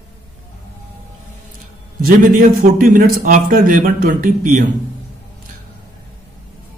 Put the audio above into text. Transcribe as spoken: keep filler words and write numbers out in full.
जे में दिया forty minutes after eleven twenty P M.